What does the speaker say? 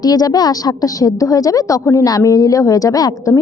যাবে আর শাকটা সেদ্ধ হয়ে যাবে, তখনই নামিয়ে নিলে হয়ে যাবে একদমই।